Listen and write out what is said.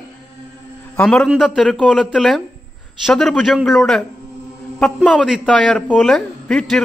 அமர்ந்த திருக்கோலத்தில் சதுர்புஜங்களோட பத்மாவதி தாயார் போல வீற்றிரு.